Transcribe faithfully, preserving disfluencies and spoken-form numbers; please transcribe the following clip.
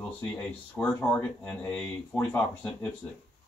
You'll see a square target and a forty-five percent I P S I C.